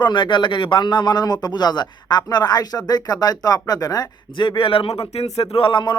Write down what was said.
হয়ে গেলে বান্না মানের মতো বোঝা যায়। আপনারা আইসা দেখা দায়িত্ব আপনাদের। হ্যাঁ, JBL এর মনে করেন 3 সেত্রওয়ালা মনে।